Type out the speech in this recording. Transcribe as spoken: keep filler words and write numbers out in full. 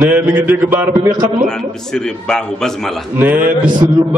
Ne mi ngi dégg baar bi muy xatma. Naan bi sirri baaxu basmala. Ne bisir.